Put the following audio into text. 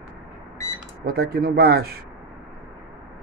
Botar aqui no baixo.